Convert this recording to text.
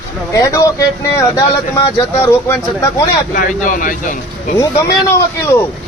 એડવોકેટને અદાલતમાં જતા રોકવાની સત્તા કોણે આપી? હું ગમે એનો વકીલ હોઉં.